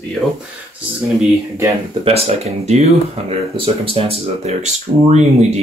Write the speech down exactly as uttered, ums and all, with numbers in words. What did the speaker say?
Video. This is gonna be, again, the best I can do under the circumstances that they're extremely